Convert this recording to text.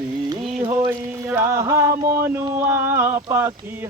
হইয়া মনুয়া পাখি।